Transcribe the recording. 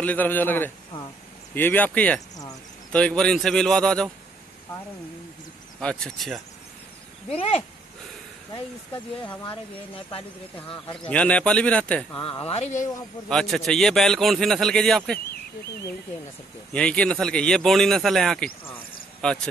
अगली तरफ जो लग रहे हैं। हाँ। ये भी आपकी है? हाँ। तो एक बार इनसे मिलवा दो, आ जाओ। आ रहे हैं। अच्छा। वीरे, भाई इसका भी है, हमारे भी है, नेपाली भी रहते हैं। हाँ, हर जगह। यहाँ नेपाली भी रहते हैं? हाँ, हमारे भी है वहाँ पर। अच्छा, ये बैल कौन सी नस्ल के जी आपके? ये तो यहीं के नस्ल के। यहीं की नस्ल के। ये बोनी नस्ल है यहाँ की? हाँ। अच्छा।